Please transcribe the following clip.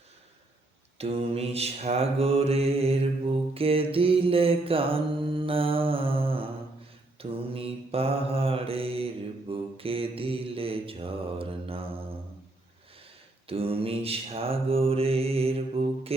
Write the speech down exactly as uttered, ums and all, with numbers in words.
তুমি সাগরের বুকে দিলে কান্না, তুমি পাহাড়ের বুকে দিলে ঝর্ণা, তুমি সাগরের বুকে।